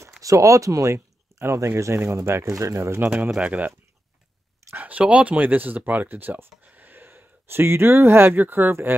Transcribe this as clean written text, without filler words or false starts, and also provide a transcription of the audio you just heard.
So ultimately, I don't think there's anything on the back, is there? No, there's nothing on the back of that. So ultimately, this is the product itself. So you do have your curved